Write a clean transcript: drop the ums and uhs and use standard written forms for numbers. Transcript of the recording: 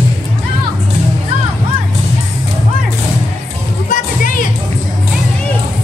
No, no, we about to dance.